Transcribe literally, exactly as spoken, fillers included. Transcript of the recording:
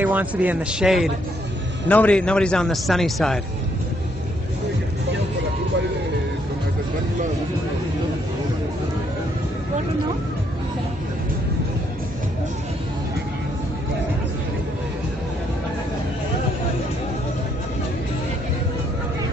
Wants to be in the shade. Nobody, nobody's on the sunny side.